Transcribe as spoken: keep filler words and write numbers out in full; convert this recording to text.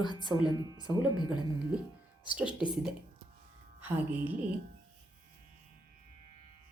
ಬೃಹತ್ ಸೌಲಭ್ಯ ಸೌಲಭ್ಯಗಳನ್ನು ಇಲ್ಲಿ ಸೃಷ್ಟಿಸಿದೆ. ಹಾಗೆ ಇಲ್ಲಿ.